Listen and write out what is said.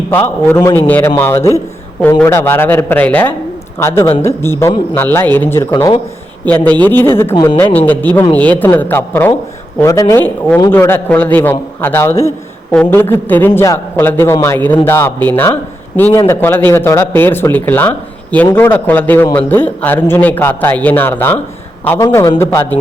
கண்டிப்பாக 1 மணி நேரமாவது உங்களோட வரவேற்பறையில் அது வந்து தீபம் நல்லா எரிஞ்சிருக்கணும். அந்த எரியறதுக்கு முன்னே நீங்கள் தீபம் ஏற்றுனதுக்கு அப்புறம் உடனே உங்களோட குலதெய்வம், அதாவது உங்களுக்கு தெரிஞ்ச குலதெய்வமாக இருந்தா அப்படின்னா நீங்கள் அந்த குலதெய்வத்தோட பேர் சொல்லிக்கலாம். எங்களோட குலதெய்வம் வந்து அர்ஜுனை காத்த ஐயனார் தான். அவங்க வந்து பார்த்தீங்க.